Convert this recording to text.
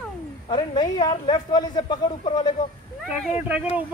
अरे नहीं यार, लेफ्ट वाले से पकड़ ऊपर वाले को। ट्राई करो, ट्राई करो।